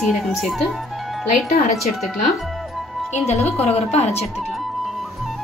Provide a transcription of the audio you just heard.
சீரகம் சேர்த்து லைட்டாக அரைச்சி எடுத்துக்கலாம். இந்த அளவு கொரகொரப்பாக அரைச்சி எடுத்துக்கலாம்.